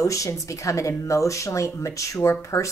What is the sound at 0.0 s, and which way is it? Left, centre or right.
Speech, left.